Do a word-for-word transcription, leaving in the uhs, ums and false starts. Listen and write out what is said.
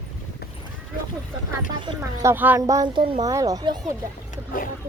เรือขุดสะพานบ้านต้นไม้ สะพานบ้านต้นไม้เหรอ เรือขุดอะสะพานบ้านต้น